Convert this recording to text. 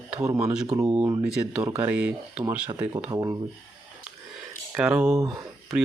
মানুষগুলো নিজের দরকারে তোমার সাথে কথা বলবে। কারো প্রিয়।